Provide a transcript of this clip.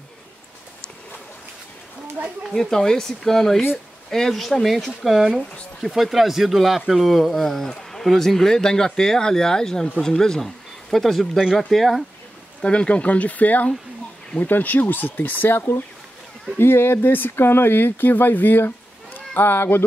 Então, esse cano aí é justamente o cano que foi trazido lá pelos ingleses, da Inglaterra, aliás, né? Pelos ingleses não. Foi trazido da Inglaterra. Tá vendo que é um cano de ferro, muito antigo, isso tem século. E é desse cano aí que vai vir a água do